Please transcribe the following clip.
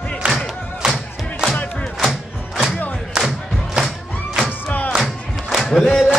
Well,